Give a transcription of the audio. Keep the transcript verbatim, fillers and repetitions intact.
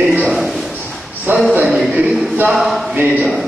めいちゃん、さずさに狂っためいちゃん。